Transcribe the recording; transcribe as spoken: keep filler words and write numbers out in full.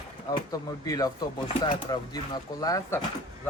Автомобіль, автобус Сетра в дім на колесах.